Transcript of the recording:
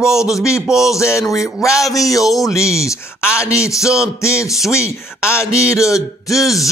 All those meatballs and raviolis. I need something sweet. I need a dessert.